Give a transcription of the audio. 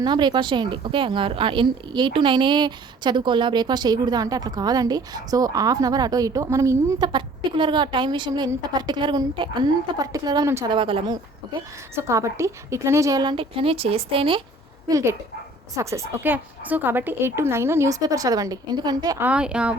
Breakfast చేయండి. Okay, 8 to 9 చదువుకోవాలా, breakfast చేయకూడదా అంటే అట్లా కాదండి. So half an hour అటో ఇటో మనం ఇంత పర్టికులర్గా టైం విషయంలో ఎంత పర్టికులర్గా ఉంటే అంత పర్టికులర్గా మనం చదవగలము. ఓకే, సో కాబట్టి ఇట్లనే చేయాలంటే ఇట్లనే చేస్తేనే will get success. Okay, so కాబట్టి 8 to 9 news paper చదవండి. ఎందుకంటే ఆ